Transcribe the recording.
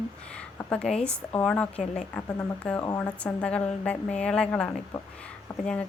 അപ്പോൾ ഗൈസ്, ഓണമൊക്കെ അല്ലേ? അപ്പോൾ നമുക്ക് ഓണച്ചന്തകളുടെ മേളകളാണിപ്പോൾ. അപ്പോൾ ഞങ്ങൾക്ക്.